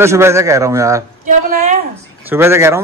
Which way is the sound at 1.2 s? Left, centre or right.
Right.